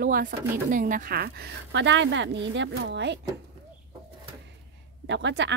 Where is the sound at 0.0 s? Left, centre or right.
Right.